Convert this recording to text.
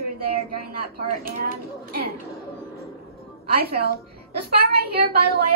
There during that part, and I failed. This part right here, by the way,